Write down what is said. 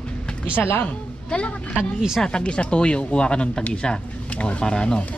Isa lang. Dalawa. Tag-isa, tag-isa toyo. Kuha ka nun tag-isa. Oh, para ano.